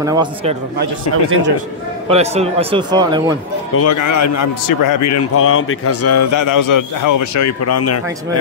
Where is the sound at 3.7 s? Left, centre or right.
Left.